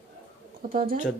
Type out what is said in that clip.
কত হাজার?